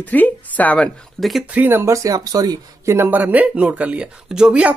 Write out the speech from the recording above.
3 7। तो देखिए 3 नंबर्स यहाँ पे, सॉरी ये नंबर हमने नोट कर लिया। तो जो भी आप